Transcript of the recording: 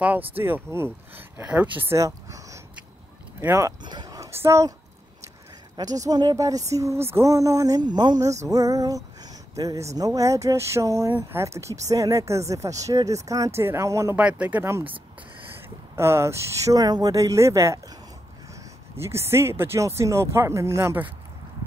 Fall still. Ooh, and hurt yourself. Yeah. So, I just want everybody to see what was going on in Mona's world. There is no address showing. I have to keep saying that because if I share this content, I don't want nobody thinking I'm showing where they live at. You can see it, but you don't see no apartment number.